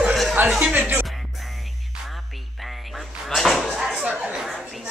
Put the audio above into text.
I didn't even do. My name is.